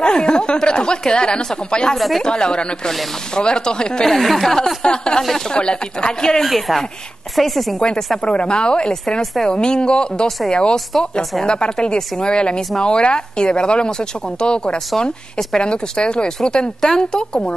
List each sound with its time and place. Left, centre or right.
0.0 s a woman's voice: left
2.0 s speech: centre
2.2 s a woman's voice: left
4.0 s speech: centre
4.8 s a woman's voice: left
6.4 s speech: centre
8.2 s a woman's voice: left